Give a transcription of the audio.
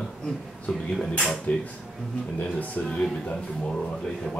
So we give antibiotics, and then the surgery will be done tomorrow. Let you have